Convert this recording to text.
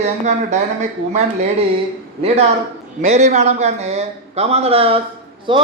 Young and dynamic women lady leader Mary madam గారిని commanders. So.